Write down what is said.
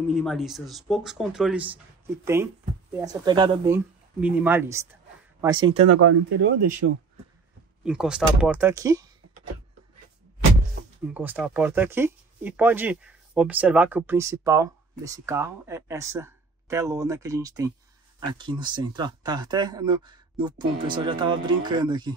Minimalistas. Os poucos controles que tem, tem essa pegada bem minimalista. Mas sentando agora no interior, deixa eu encostar a porta aqui. Encostar a porta aqui. E pode observar que o principal desse carro é essa telona que a gente tem aqui no centro. Ó, tá até no pum, o pessoal já tava brincando aqui.